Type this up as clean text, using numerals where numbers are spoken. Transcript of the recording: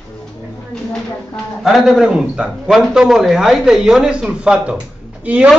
Ahora te preguntan, ¿cuántos moles hay de iones sulfato? Ion.